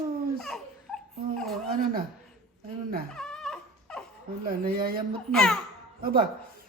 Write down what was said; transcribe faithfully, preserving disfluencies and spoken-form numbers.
Oo, ano na? Ano na? Wala, nayayamot na. Aba.